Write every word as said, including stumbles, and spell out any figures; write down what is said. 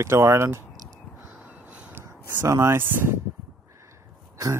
Wicklow, Ireland. So nice.